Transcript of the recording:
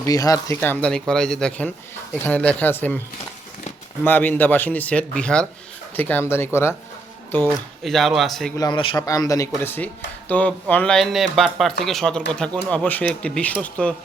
বিহার থেকে আমদানি করা। এই যে দেখেন এখানে লেখা আছে মা বৃন্দাবাসিনী সেট, বিহার থেকে আমদানি করা। তো এই যে আরও আছে, এগুলো আমরা সব আমদানি করেছি। তো অনলাইনে বাটপার থেকে সতর্ক থাকুন, অবশ্যই একটি বিশ্বস্ত।